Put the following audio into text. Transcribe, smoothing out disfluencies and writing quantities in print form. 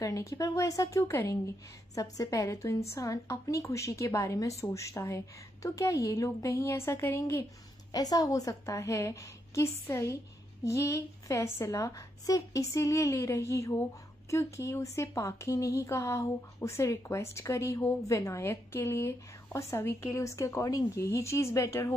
करने की, पर वो ऐसा क्यों करेंगे? सबसे पहले तो इंसान अपनी खुशी के बारे में सोचता है, तो क्या ये लोग नहीं ऐसा करेंगे? ऐसा हो सकता है कि सई ये फैसला सिर्फ इसीलिए ले रही हो क्योंकि उसे पाखी नहीं कहा हो, उसे रिक्वेस्ट करी हो विनायक के लिए और सभी के लिए, उसके अकॉर्डिंग यही चीज़ बेटर हो।